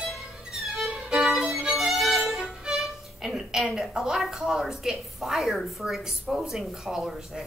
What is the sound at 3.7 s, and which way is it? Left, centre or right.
A woman's voice, centre.